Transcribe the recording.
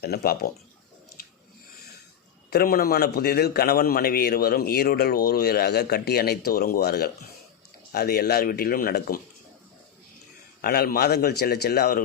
என்ன பார்ப்போம். திருமணமான புதிதில் கணவன் மனைவி இருவரும் ஈருடல் ஓருயிராக கட்டி அணைத்து உறங்குவார்கள். அது எல்லார் வீட்டிலும் நடக்கும். ஆனால் மாதங்கள் செல்ல செல்ல அவர்கள்.